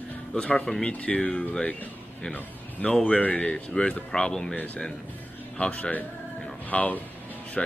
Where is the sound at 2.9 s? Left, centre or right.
Centre.